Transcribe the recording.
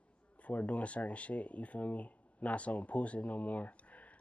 Before doing certain shit, you feel me? Not so impulsive no more.